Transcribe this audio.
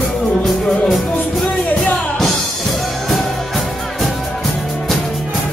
The world. Kom springe, jao!